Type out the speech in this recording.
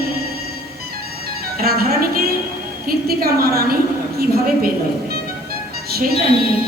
রাধারানীকে কীর্তিকা মহারানী কিভাবে পেল সেইটা নিয়ে।